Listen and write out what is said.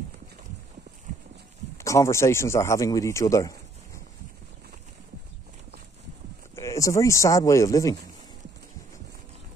Conversations they're having with each other. It's a very sad way of living.